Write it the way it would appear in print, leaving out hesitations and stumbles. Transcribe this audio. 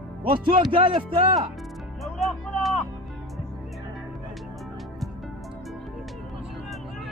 و څوک دا لستا؟